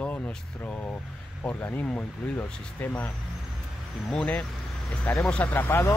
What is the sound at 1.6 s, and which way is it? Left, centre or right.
Speech, left.